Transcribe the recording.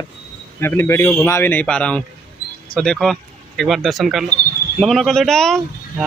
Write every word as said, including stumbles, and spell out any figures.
मैं अपनी बेटी को घुमा भी नहीं पा रहा हूँ। सो देखो एक बार दर्शन कर लो। नमन कर दो बेटा।